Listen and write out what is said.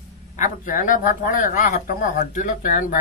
अब चैन भटवाड़ा एक हफ्ता में हड्डीले चैन।